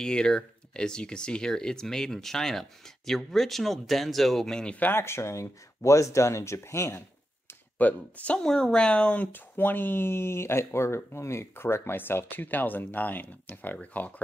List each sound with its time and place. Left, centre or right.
0.0 s speech: centre
4.7 s speech: left
7.4 s speech: centre